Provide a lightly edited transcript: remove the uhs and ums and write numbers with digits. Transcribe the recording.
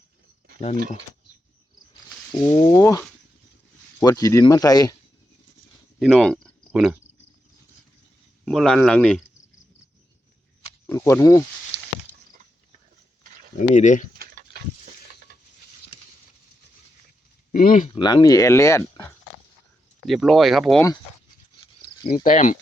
ลั่นบ่ โอ้ ขวดขี้ดินมาใส่ พี่น้อง พุ้นน่ะ บ่ลั่นหลังนี่ มันขวดฮู หลังนี้เด้ หลังนี้แอดแลด เรียบร้อยครับผม หนึ่งแต้ม